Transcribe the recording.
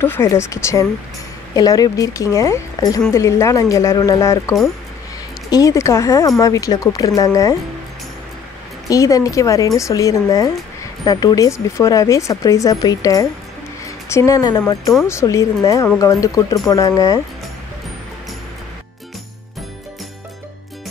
To Fairoz kitchen. எல்லோரும் எப்படி இருக்கீங்க? அல்ஹம்துலில்லாஹ், நாங்கள் எல்லோரும் நல்லாயிருக்கோம். ஈதுக்காக அம்மா வீட்டில் கூப்பிட்ருந்தாங்க. ஈத் அன்றைக்கி வரேன்னு சொல்லியிருந்தேன். நான் 2 டேஸ் பிஃபோராகவே சர்ப்ரைஸாக போயிட்டேன். சின்ன அண்ணனை மட்டும் சொல்லியிருந்தேன், அவங்க வந்து கூப்பிட்டு போனாங்க.